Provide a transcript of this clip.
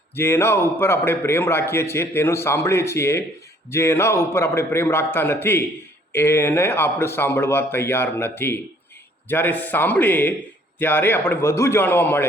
જેના ઉપર આપણે પ્રેમ રાખીએ છીએ તેનું સાંભળીએ છીએ. જેના ઉપર આપણે પ્રેમ રાખતા નથી એને આપણે સાંભળવા તૈયાર નથી. જ્યારે સાંભળીએ ત્યારે આપણે વધુ જાણવા મળે.